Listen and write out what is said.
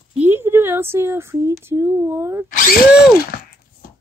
You can do Elsia. 3, 2, 1, 2.